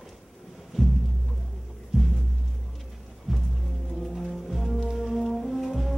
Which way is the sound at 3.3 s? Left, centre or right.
Centre.